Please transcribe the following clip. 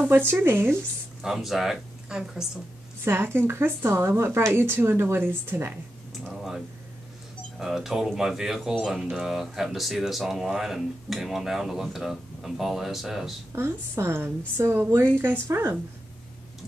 What's your names? I'm Zach. I'm Crystal. Zach and Crystal. And what brought you two into Woody's today? Well, I totaled my vehicle and happened to see this online and came on down to look at a Impala SS. Awesome. So where are you guys from?